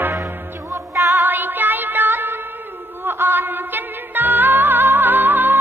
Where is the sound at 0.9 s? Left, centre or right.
Right.